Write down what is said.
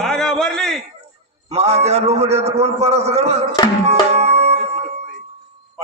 का घाबरली? माझ्या लुगड्यात कोण परस घडत?